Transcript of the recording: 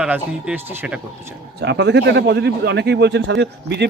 রাজনীতিতে এসেছি সেটা করতে চাই। আচ্ছা, আপনাদের ক্ষেত্রে একটা পজিটিভ অনেকেই বলছেন, সাথে বিজেপি।